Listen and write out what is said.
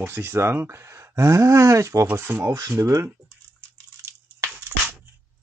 Muss ich sagen. Ich brauche was zum Aufschnibbeln.